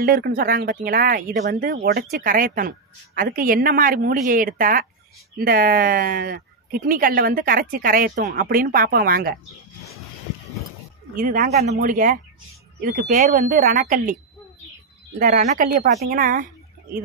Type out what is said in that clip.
இருக்குன்னு சொல்கிறாங்க பார்த்தீங்களா? இதை வந்து உடச்சி கரையத்தணும். அதுக்கு என்ன மாதிரி மூலிகை எடுத்தால் இந்த கிட்னி கல்லை வந்து கரைச்சி கரையத்தும் அப்படின்னு பார்ப்போம் வாங்க. இதுதாங்க அந்த மூலிகை. இதுக்கு பேர் வந்து ரணக்கல்லி. இந்த ரணக்கல்லியை பார்த்தீங்கன்னா இது.